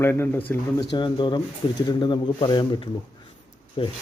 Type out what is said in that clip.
Complaint ഉണ്ട്, cylinder mister എന്തോരം പിടിച്ചിട്ടുണ്ട് നമുക്ക് പറയാൻ പറ്റുള്ളൂ. ഓക്കെ.